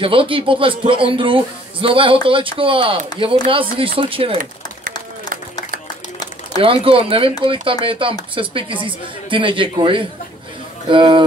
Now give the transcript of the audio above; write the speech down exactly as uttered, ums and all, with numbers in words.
Velký potlesk pro Ondru z Nového Telečkova, je od nás z Vysočiny. Ivanko, nevím, kolik tam je, tam přes pět tisíc, ty neděkuj.